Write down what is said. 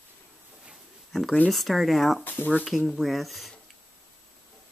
I'm going to start out working with